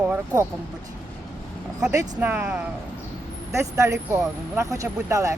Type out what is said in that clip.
Коком бути. Ходить на десь далеко, вона хоче бути далеко.